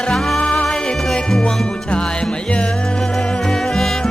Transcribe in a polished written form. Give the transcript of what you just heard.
ร้ายเคยควงผู้ชายมาเยอะ